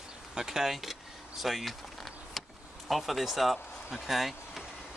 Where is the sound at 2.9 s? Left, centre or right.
Centre.